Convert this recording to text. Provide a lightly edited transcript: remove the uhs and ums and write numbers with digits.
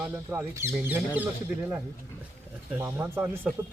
आल्यानंतर अधिक मेंढ्यांनी पण लक्ष दिलेलं आहे. मामांचा आम्ही सतत.